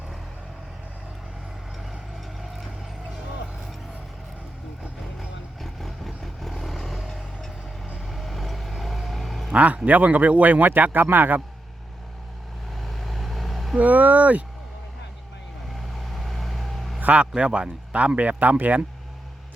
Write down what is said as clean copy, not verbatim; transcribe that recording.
อ่ะเดี๋ยวเพิ่นก็ไปอวยหัวจักรกลับมาครับ เฮ้ย คักแล้วบาดนี้ตามแบบตามแผน